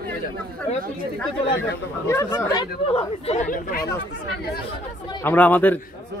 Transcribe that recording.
আমরা আমাদের।